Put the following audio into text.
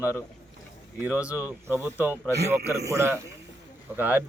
ఉన్నారు. ఈరోజు ప్రభుత్వం ప్రతి ఒక్కరికి కూడా ఒక